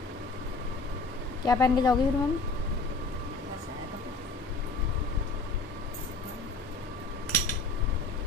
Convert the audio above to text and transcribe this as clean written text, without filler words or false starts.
क्या पहन के जाओगे फिर मम्मी?